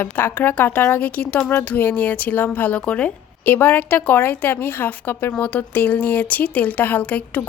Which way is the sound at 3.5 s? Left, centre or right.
Left.